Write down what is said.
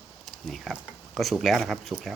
นี่ครับ ก็สุกแล้วนะครับ สุกแล้ว